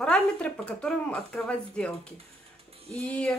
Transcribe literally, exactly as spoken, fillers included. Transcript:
Параметры, по которым открывать сделки. И